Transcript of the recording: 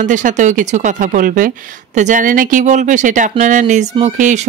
আপনাদের সাথেও কিছু কথা বলবে। তো জানি না কি বলবে, সেটা আপনারা নিজ মুখেই।